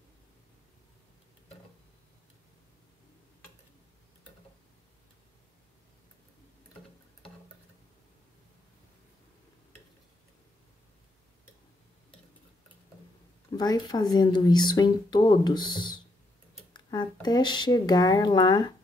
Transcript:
Vai fazendo isso em todos, até chegar lá.